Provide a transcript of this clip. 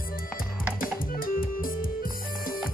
(no speech)